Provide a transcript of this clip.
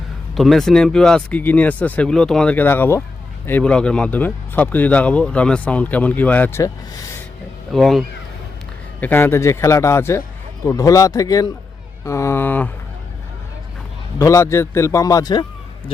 তো machine MPO আজ কী কী নিয়ে এসছে সেগুলো তোমাদেরকে দেখাবো এই ব্লগের মাধ্যমে, সব কিছু দেখাবো। রমেশ সাউন্ড কেমন কী বাজাচ্ছে এবং এখানেতে যে খেলাটা আছে, তো ঢোলা থেকে ঢোলার যে তেল পাম্প আছে,